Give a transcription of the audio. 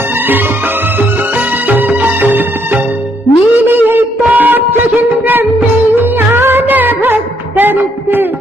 நீலியை போற்றுகின்ற மெய்யான பக்தருக்கு.